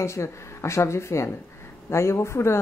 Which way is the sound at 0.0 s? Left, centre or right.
Left.